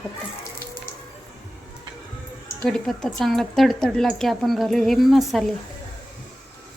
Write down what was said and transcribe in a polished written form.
कढीपत्ता चांगला तडतडला की आपण घालू हे मसाले.